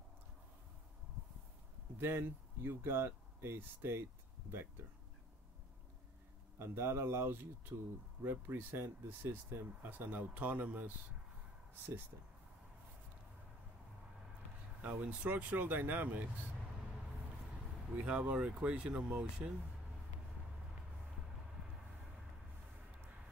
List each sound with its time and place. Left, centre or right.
2.0 s speech: right
6.6 s speech: right
14.8 s speech: right
17.9 s speech: centre